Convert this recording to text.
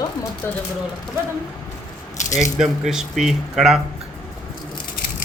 મોટો જબરો ઓલો, ખબર તમને? એકદમ ક્રિસ્પી, કડક.